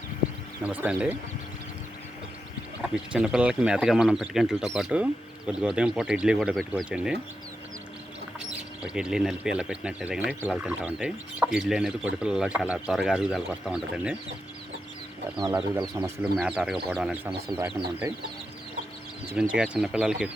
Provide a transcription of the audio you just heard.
నమస్తే అండి. మీకు చిన్నపిల్లలకి మేతగా మనం పెట్టగంటలతో పాటు కొద్దిగా ఉదయం పూట ఇడ్లీ కూడా పెట్టుకోవచ్చండి. ఒక ఇడ్లీ నలిపి ఇలా పెట్టినట్టయితే కనుక పిల్లలు తింటూ ఉంటాయి. ఇడ్లీ అనేది పొడి పిల్లల్లో చాలా త్వరగా అరుగుదలకు వస్తూ ఉంటుందండి. వల్ల అరుగుదల సమస్యలు, మేత అరగపోవడం అలాంటి సమస్యలు రాకుండా ఉంటాయి. ఇంచుమించుగా చిన్నపిల్లలకి.